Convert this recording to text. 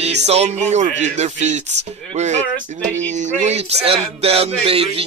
On your their feet. First they eat grapes and then they drink.